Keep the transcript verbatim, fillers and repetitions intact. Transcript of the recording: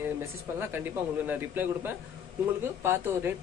Message பண்ணலாம். கண்டிப்பாக உங்களுக்கு நான் ரிப்ளை கொடுப்பேன். உங்களுக்கு பார்த்து ஒரு ரேட்.